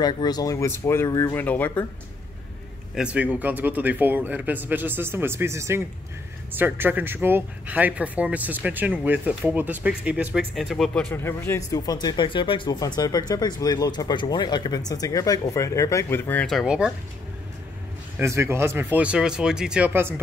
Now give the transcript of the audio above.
Back wheels only with spoiler rear window wiper. And this vehicle comes equipped with a forward independent suspension system with speed steering, start traction control, high performance suspension with four-wheel disc brakes, ABS brakes, anti-whiplash hemorrhaging, dual front airbags, dual front side airbags with a low temperature warning, occupant sensing airbag, overhead airbag with rear anti-roll bar. And this vehicle has been fully serviced, fully detailed, passing.